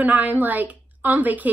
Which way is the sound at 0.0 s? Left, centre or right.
Right.